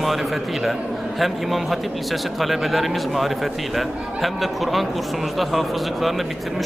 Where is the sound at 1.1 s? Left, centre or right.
Centre.